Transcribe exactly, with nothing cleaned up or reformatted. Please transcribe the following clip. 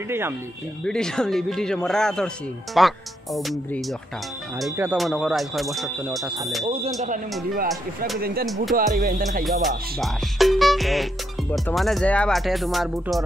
British আমলি। British আমলি, British মরা তোর সিং ও ব্রিজ একটা। আর এটা তো মনে করো আজ কয় বছর তো ওটা চলে। ও জন দেখানে মুলি বাস ইফরা কই যেন বুটো আর ইবা এনতেন খাইবা বাস। বাস। তো বর্তমানে যে বাটে তোমার বুটর।